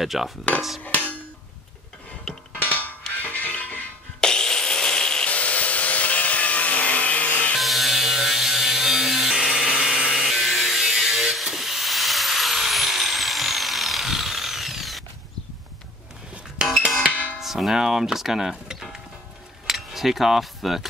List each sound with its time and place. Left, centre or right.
0.0 s hammer: centre
0.8 s hammer: left
2.3 s music: centre
2.6 s creak: left
3.2 s music: left
4.2 s wood: centre
5.3 s wood: left
7.5 s a sound: centre
17.4 s speech: centre
19.6 s cutlery: centre